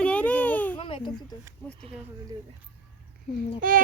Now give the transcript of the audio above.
Mummy तो तिथं मस्ती करत होता.